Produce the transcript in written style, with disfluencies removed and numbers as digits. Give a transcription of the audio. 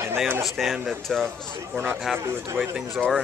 And they understand that we're not happy with the way things are.